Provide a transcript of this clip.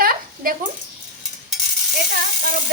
দেখুন, এটা আরো।